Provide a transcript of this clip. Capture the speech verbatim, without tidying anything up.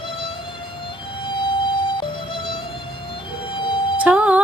Ciao!